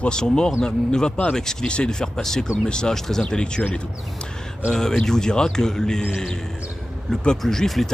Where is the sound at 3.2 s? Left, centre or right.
Left.